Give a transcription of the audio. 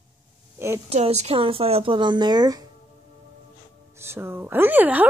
It does count if I upload on there. So, I don't have, how